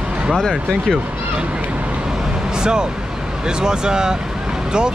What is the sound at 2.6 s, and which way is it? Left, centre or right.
Speech, centre.